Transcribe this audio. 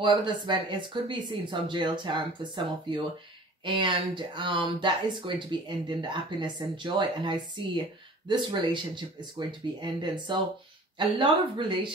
Whoever this man is could be seeing some jail time for some of you. And that is going to be ending the happiness and joy. And I see this relationship is going to be ending. So a lot of